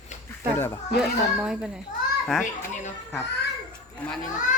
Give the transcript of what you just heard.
ไปด้วยปะ เยอะตัดน้อยไปไหน ฮะ อันนี้เนาะ ครับ ประมาณนี้เนาะ